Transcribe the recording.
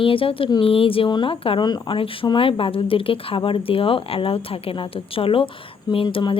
নিয়ে যাও তো নিয়েই যেও না, কারণ অনেক সময় বাদুড়দেরকে খাবার দেওয়াও অ্যালাউ থাকে না। তো চলো মেন তোমাদের।